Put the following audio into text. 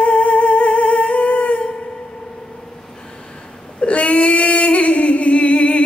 Leave.